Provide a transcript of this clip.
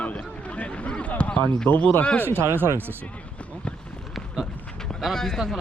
어제. 아니, 너보다 훨씬 잘하는 사람 있었어. 나랑 비슷한 사람.